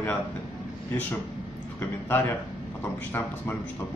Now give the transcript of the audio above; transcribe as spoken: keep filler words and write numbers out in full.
Варианты. Пишем в комментариях, потом почитаем, посмотрим, что будет.